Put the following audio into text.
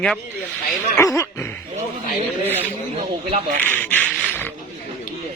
ครับ ไปรับเหรอ?